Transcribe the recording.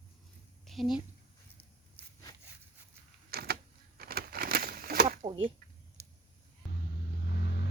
แค่นี้ แล้วก็ปุ๋ย